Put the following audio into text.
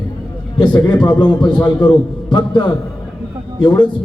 हे सगळे प्रॉब्लेम आपण सॉल्व्ह करू. फक्त एवढंच.